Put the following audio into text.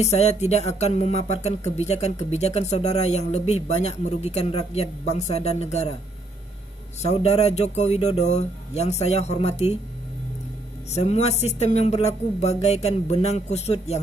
Saya tidak akan memaparkan kebijakan-kebijakan saudara yang lebih banyak merugikan rakyat, bangsa dan negara. Saudara Joko Widodo yang saya hormati, semua sistem yang berlaku bagaikan benang kusut yang